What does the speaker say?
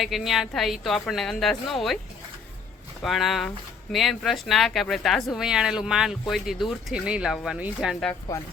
કે ન્યા થાય એ તો આપણને અંદાજ ન હોય, પણ મેન પ્રશ્ન આ કે આપણે તાજું વૈયાણેલું માલ કોઈ દી દૂરથી નહીં લાવવાનું, એ ધ્યાન રાખવાનું.